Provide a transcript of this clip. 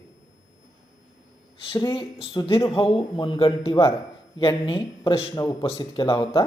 श्री सुधीरभाऊ मुनगंटीवार यांनी प्रश्न उपस्थित केला होता.